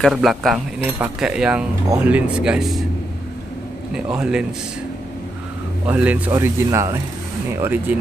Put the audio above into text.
Belakang ini pakai yang Ohlins guys. Ini Ohlins original nih. Ini original.